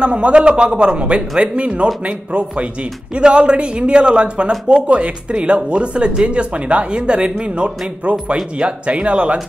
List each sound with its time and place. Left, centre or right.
0.0 s speech: right